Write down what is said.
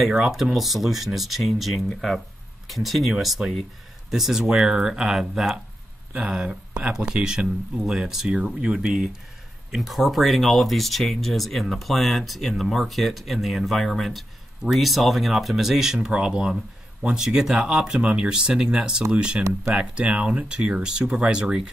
Your optimal solution is changing continuously. This is where that application lives. So you would be incorporating all of these changes in the plant, in the market, in the environment, resolving an optimization problem. Once you get that optimum, you're sending that solution back down to your supervisory.